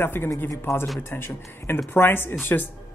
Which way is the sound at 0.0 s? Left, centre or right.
Left.